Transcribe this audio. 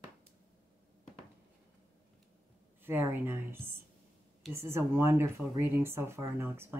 Very nice. This is a wonderful reading so far, and I'll explain.